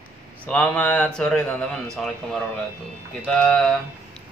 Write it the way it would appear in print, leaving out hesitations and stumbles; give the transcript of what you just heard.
Selamat sore teman-teman, assalamualaikum warahmatullahi wabarakatuh. Kita